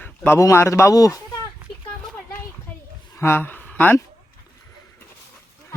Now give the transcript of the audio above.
बाबू मारत बाबू. हा हान.